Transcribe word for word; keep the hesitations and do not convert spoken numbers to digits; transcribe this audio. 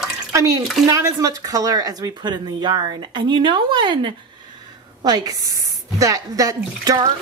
I mean, not as much color as we put in the yarn. And you know when, like, that, that dark